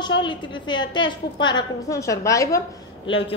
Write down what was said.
Όλοι οι τηλεθεατές που παρακολουθούν Survivor, λέω και